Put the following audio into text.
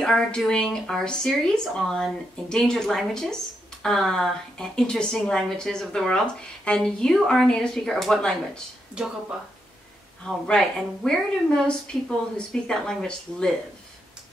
Are doing our series on endangered languages and interesting languages of the world. And you are a native speaker of what language? Jokopa. All right. And where do most people who speak that language live?